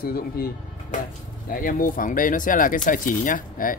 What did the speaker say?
Sử dụng thì đây, đấy, em mô phỏng đây nó sẽ là cái sợi chỉ nhá. Đấy.